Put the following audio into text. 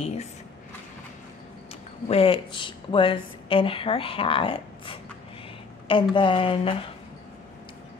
Which was in her hat. And then